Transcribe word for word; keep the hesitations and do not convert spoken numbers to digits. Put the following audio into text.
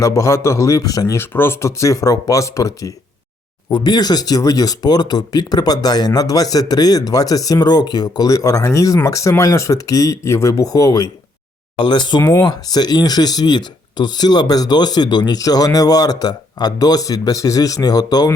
Набагато глибша, ніж просто цифра в паспорті. У більшості видів спорту пік припадає на двадцять три — двадцять сім років, коли організм максимально швидкий і вибуховий. Але сумо – це інший світ. Тут сила без досвіду нічого не варта, а досвід без фізичної готовності.